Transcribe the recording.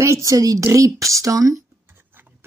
Pezzo di dripstone.